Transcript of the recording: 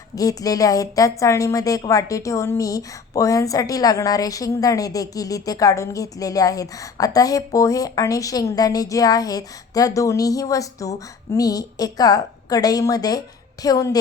घेतलेले आहेत. त्याच चाळणीमध्ये एक वाटी ठेवून मी पोह्यांसाठी लागणारे शेंगदाणे देखील इथे काढून घेतलेले आहेत. आता हे पोहे आणि शेंगदाणे जे आहेत त्या दोन्हीही वस्तू मी एका कढईमध्ये ठेवून.